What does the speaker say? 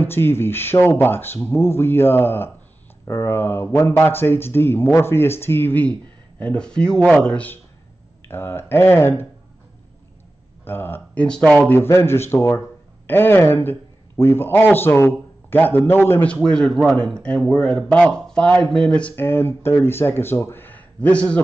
TV, Showbox, Movie, One Box HD, Morpheus TV, and a few others, and installed the Avenger Store, and we've also got the NoLimits Wizard running, and we're at about 5 minutes and 30 seconds. So this is a